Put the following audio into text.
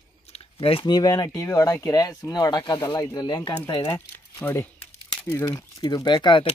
Guys, ನೀವೇನೋ TV ಹೊಡಾಕಿರೆ ಸುಮ್ಮನೆ ಹೊಡಾಕೋದಲ್ಲ, ಇದ್ರಲ್ಲಿ ಏನು ಕಾಣ್ತಾ ಇದೆ ನೋಡಿ, ಇದು ಬೇಕಾಗುತ್ತೆ.